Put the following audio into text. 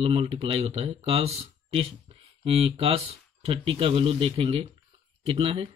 Multiply होता है। Cos 30 का वैल्यू देखेंगे कितना है?